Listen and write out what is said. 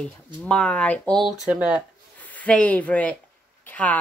My ultimate favourite cat.